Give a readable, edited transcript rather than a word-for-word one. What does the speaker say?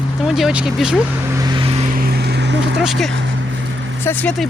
Тому, дівчатки, біжу. Може, трошки со Светой.